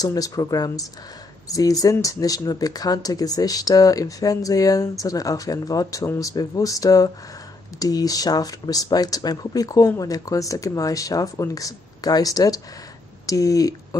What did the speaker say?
Des Programms. Sie sind nicht nur bekannte Gesichter im Fernsehen, sondern auch Verantwortungsbewusste. Dies schafft Respekt beim Publikum und der Künstlergemeinschaft und begeistert die.